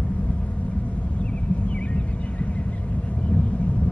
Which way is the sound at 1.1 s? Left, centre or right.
Left.